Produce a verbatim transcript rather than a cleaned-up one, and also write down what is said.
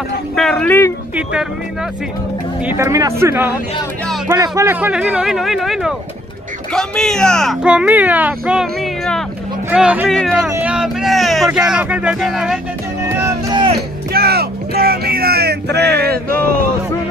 Berlín y termina, sí, y termina Suiza. ¿Cuál es, cuál es, cuál es? Dilo, dilo, dilo, dilo. ¡Comida! ¡Comida! ¡Comida! ¡Comida! ¡Tiene hambre! Porque la gente tiene, la gente tiene hambre. ¡Yo! ¡Comida en tres, dos, uno.